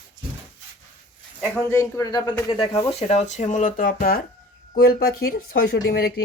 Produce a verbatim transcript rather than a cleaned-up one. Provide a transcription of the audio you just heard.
এখন যে ইনকিউবেটরটা আপনাদেরকে দেখাবো সেটা হচ্ছে মূলত আপনার কোয়েল পাখির ছয়শো ডিমের একটি।